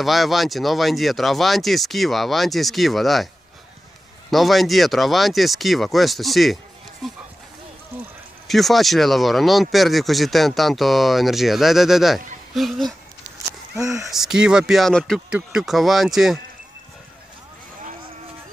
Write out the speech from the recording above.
Vai avanti, non vai indietro, avanti e schiva, avanti e schiva, dai. Non vai indietro, avanti e schiva, questo sì. Più facile il lavoro, non perdi così tanto energia. Dai, dai, dai, dai. Schiva piano, tuk tuk tuk, avanti.